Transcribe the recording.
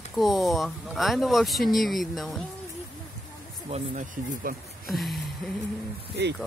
А ну вообще не видно. Вон. Вон она сидит, вон. Эй.